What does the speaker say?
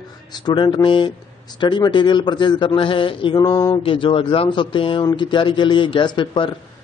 Student ने study material purchase करना है, इग्नू के जो एग्ज़ाम्स होते हैं उनकी तैयारी के लिए गैस पेपर।